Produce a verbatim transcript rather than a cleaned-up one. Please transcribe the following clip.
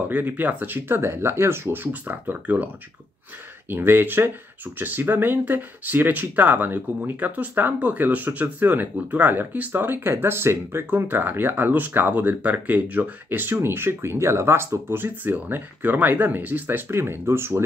Di Piazza Cittadella e al suo substrato archeologico. Invece, successivamente, si recitava nel comunicato stampo che l'Associazione Culturale Archistorica è da sempre contraria allo scavo del parcheggio e si unisce quindi alla vasta opposizione che ormai da mesi sta esprimendo il suo